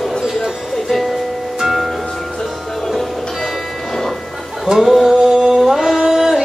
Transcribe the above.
哦。